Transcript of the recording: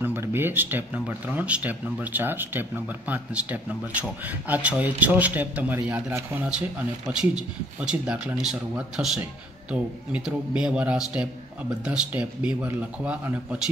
Number 2, step number 3, step number 4, step number 5 અને step number 6. આ છ એ છ સ્ટેપ તમારે યાદ રાખવાના છે અને પછી જ દાખલાની શરૂઆત થશે. તો મિત્રો, બે વાર આ સ્ટેપ, આ બધા સ્ટેપ બે વાર લખવા અને પછી.